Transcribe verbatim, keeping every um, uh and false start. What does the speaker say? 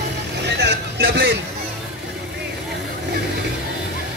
Na plane.